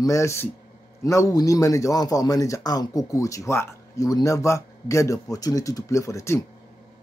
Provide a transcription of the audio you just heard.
Mercy na wo ni manager, wɔamfa wo manager ankɔ coach hɔ a, you will never get the opportunity to play for the team.